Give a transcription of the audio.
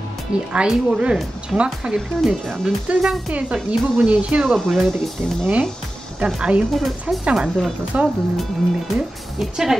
이 eye hole을 정확하게 표현해줘요. 눈 뜬 상태에서 이 부분이 섀도우가 보여야 되기 때문에 일단 eye hole을 살짝 만들어줘서 눈매를 입체가.